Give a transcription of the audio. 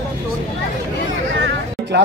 Class.